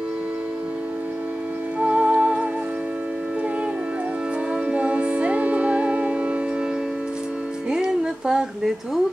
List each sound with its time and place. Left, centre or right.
1.8 s music: right
4.6 s music: right
7.7 s a sound: centre